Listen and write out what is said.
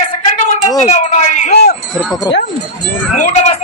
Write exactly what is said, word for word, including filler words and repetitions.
Second ముందంజలో ఉన్నాయి. మూడవ.